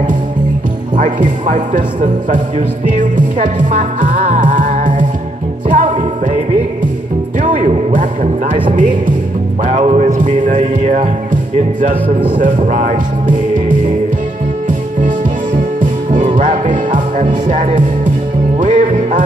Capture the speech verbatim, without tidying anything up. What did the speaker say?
I keep my distance, but you still catch my eye. Tell me, baby, do you recognize me? Well, it's been a year, it doesn't surprise me. Wrap it up and send it with a